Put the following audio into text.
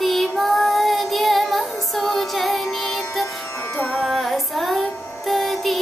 मध्यम सुजनित।